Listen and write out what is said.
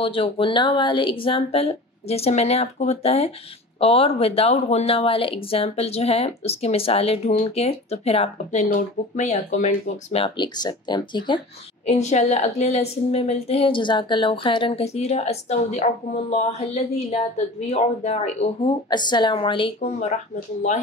जो गुन्ना वाले एग्जाम्पल जैसे मैंने आपको बताया और विदाउट गुन्ना वाले एग्जाम्पल जो है उसके मिसालें ढूंढ के तो फिर आप अपने नोटबुक में या कमेंट बॉक्स में आप लिख सकते हैं, ठीक है। इंशाअल्लाह अगले लेसन में मिलते हैं। जज़ाकल्लाहु खैरन कसीरा। अस्तौदिउकुमुल्लाह अल्लज़ी ला तज़ीउ वदाइउहु। अस्सलामु अलैकुम व रहमतुल्लाहि।